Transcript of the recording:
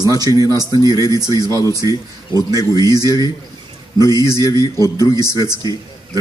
Значајни настани, редица извадоци од негови изјави, но и изјави од други светски.